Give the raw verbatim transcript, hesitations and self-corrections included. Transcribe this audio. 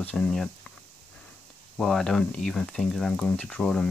In yet. Well, I don't even think that I'm going to draw them.